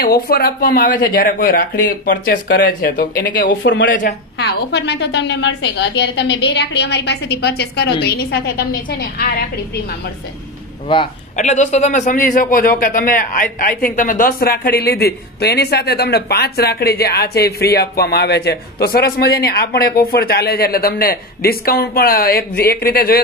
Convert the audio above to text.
Offer આપવામાં આવે છે જ્યારે કોઈ રાખડી પરચેસ કરે છે તો એને કઈ ઓફર મળે છે? હા, ઓફરમાં તો તમને મળશે કે અત્યારે તમે બે રાખડી અમારી પાસેથી પરચેસ કરો તો એની સાથે તમને છે ને આ રાખડી ફ્રીમાં મળશે. વાહ, એટલે દોસ્તો તમે સમજી શકો છો કે તમે I think તમે 10 રાખડી લીધી તો એની સાથે તમને 5 રાખડી જે આ છે એ ફ્રી આપવામાં આવે છે. તો સરસ મજાની આ પણ એક ઓફર ચાલે છે, એટલે તમને ડિસ્કાઉન્ટ પણ એક રીતે જોઈએ.